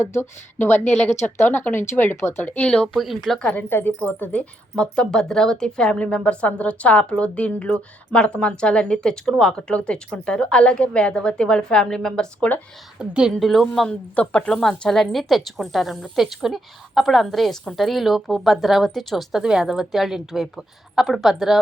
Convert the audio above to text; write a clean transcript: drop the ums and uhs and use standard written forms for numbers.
వద్దు, నువ్వన్నీ ఇలాగే చెప్తావు అని అక్కడ నుంచి వెళ్ళిపోతాడు. ఈలోపు ఇంట్లో కరెంట్ అది పోతుంది. మొత్తం భద్రావతి ఫ్యామిలీ మెంబర్స్ అందరూ చేపలు, దిండ్లు, మడత మంచాలు అన్నీ తెచ్చుకుని వాకట్లోకి తెచ్చుకుంటారు. అలాగే వేదవతి వాళ్ళ ఫ్యామిలీ మెంబర్స్ కూడా దిండులు, దుప్పట్లు, మంచాలు అన్నీ తెచ్చుకుంటారు. తెచ్చుకుని అప్పుడు అందరూ వేసుకుంటారు. ఈలోపు భద్రావతి చూస్తుంది వేదవతి వాళ్ళ ఇంటి వైపు. అప్పుడు.